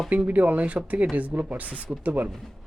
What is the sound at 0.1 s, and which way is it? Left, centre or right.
Speech, right.